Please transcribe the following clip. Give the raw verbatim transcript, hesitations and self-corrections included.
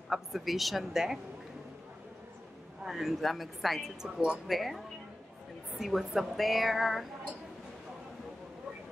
Observation deck, and I'm excited to go up there and see what's up there.